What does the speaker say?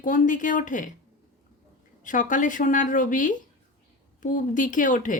কোন দিকে ওঠে? সকালে সোনার রবি পূব দিকে ওঠে।